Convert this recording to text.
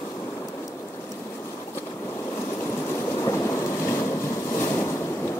(no speech)